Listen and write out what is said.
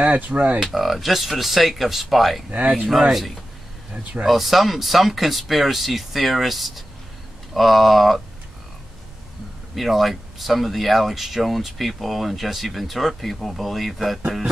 That's right. Just for the sake of spying. That's right. Nosy. That's right. Well, some conspiracy theorists, you know, like some of the Alex Jones people and Jesse Ventura people, believe that there's